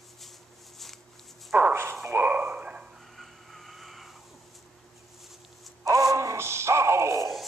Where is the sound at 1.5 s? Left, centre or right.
Right.